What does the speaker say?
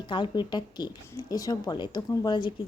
কালপ্রিটটা কে, এসব বলে। তখন বলে যে কি।